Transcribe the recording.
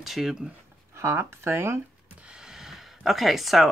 Tube hop thing. Okay, so